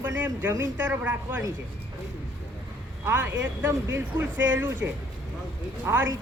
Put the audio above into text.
બને એમ જમીન તરફ રાખવાની છે. આ એકદમ બિલકુલ સહેલું છે. આ રીતે.